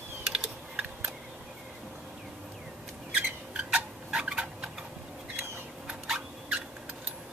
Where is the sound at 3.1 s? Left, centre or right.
Centre.